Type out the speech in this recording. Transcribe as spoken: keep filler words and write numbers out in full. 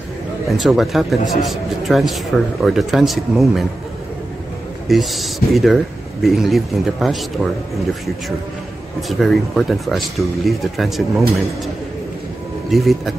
And so what happens is the transfer or the transit moment is either being lived in the past or in the future. It's very important for us to live the transit moment, live it at